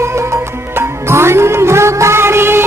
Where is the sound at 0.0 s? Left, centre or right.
Right.